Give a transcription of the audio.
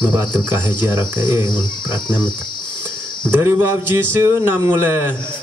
Mabatu ka hejiara ke ngul pratna mata. Dari bab Jisu nam ngule.